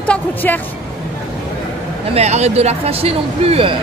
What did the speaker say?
Tant qu'on te cherche. Non mais arrête de la fâcher non plus.